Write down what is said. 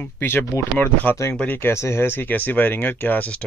पीछे बूट में और दिखाते हैं एक बार ये कैसे है, इसकी कैसी वायरिंग है, क्या सिस्टम।